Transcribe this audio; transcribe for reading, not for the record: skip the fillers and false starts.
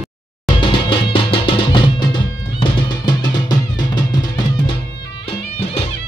(no speech)